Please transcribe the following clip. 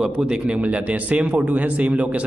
आपको देखने को मिल जाते हैं। सेम फोटो है, सेम लोकेशन।